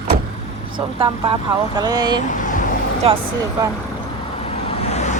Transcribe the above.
ส้มตำปลาเผาก็เลย จอดซื้อก่อน